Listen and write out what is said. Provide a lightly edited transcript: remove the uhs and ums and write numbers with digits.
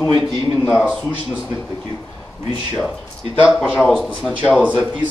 Думайте именно о сущностных таких вещах. Итак, пожалуйста, сначала записывайте.